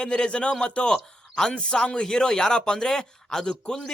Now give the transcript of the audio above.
Reason ಮತ್ತು unsung hero ಯಾರಪ್ಪ ಅಂದ್ರೆ ಅದು ಕುಲ್ದೀಪ್.